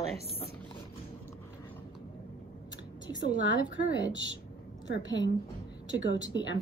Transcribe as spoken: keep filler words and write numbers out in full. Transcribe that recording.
It takes a lot of courage for Ping to go to the emperor.